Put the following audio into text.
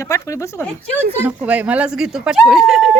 पाटकोळी बसू का? नको बाई, मलाच घेतो पाटकोळी.